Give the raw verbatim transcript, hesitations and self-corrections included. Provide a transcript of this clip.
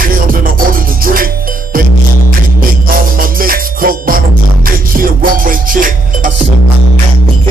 Down, then I ordered a drink. Baby, I cake, make all of my mix. Coke bottle, bitch, she a runway chick. I sip like a.